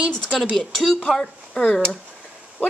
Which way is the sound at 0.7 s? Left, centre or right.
Centre.